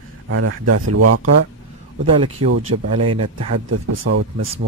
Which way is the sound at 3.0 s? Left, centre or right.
Right.